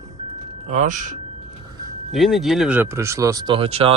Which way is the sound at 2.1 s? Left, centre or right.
Centre.